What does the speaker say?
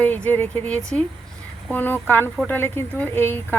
এই যে রেখে দিয়েছি। কোনো কান ফোটালে কিন্তু এই।